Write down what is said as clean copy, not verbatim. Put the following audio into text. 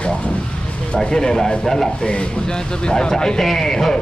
来，紧来来，遮6块，来11块，好。